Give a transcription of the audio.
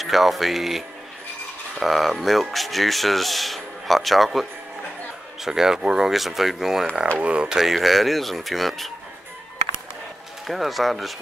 Coffee, milks, juices, hot chocolate. So guys, we're going to get some food going, and I will tell you how it is in a few minutes. Guys, I just